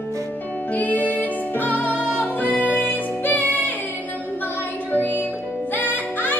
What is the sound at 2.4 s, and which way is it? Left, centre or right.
Music, left.